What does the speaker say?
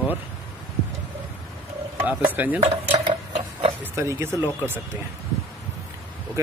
और आप इसका इंजन इस तरीके से लॉक कर सकते हैं। ओके।